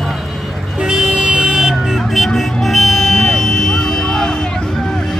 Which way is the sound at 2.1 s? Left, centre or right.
Centre.